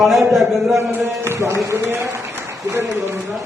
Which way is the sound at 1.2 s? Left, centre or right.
Right.